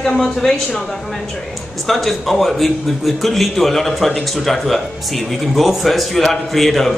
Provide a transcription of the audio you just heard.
A motivational documentary. It's not just, oh, it could lead to a lot of projects to try to see. We can go first, you'll have to create a